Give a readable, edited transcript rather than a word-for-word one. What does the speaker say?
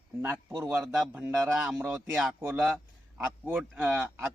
Nagpur, Wardha, Bhandara, Amravati, Akola, Akot.